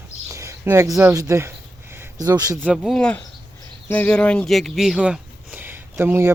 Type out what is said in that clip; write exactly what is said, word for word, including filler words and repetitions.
Ну, як завжди, зошит забула на віранді, як бігла. Тому я